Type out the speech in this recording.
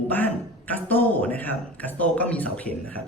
บ้านกัสโตนะครับกัสโตก็มีเสาเข็มนะครับ